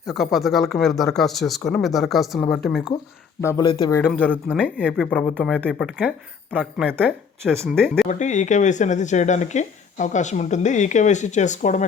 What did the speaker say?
యొక్క పథకాలకు మీరు దరఖాస్తు చేసుకొని మీ దరఖాస్తులను బట్టి మీకు డబ్బులు అయితే వేయడం జరుగుతుందని ఏపీ ప్రభుత్వం అయితే ఇప్పటికే ప్రకటన అయితే చేసింది. కాబట్టి ఈకేవైసీ అనేది చేయడానికి అవకాశం ఉంటుంది. ఈకేవైసీ చేసుకోవడమే.